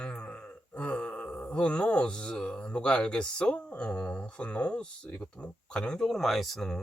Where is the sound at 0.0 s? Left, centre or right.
Centre.